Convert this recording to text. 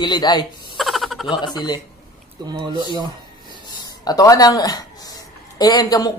Sili ay. Duha ka sili. Tumulo yung ato nang AM ka.